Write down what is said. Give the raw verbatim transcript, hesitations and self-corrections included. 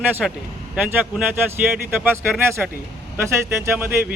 करण्यासाठी, त्यांच्या खुनाचा C I D तपास करण्यासाठी, तसेच त्यांच्यामध्ये.